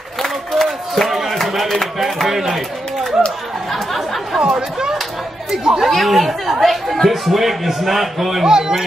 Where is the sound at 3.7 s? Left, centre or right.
Centre.